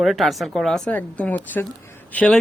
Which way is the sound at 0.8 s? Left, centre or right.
Left.